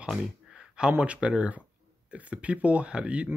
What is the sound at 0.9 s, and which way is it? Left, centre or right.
Speech, right.